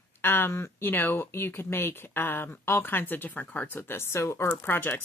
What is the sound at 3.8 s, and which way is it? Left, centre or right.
Speech, left.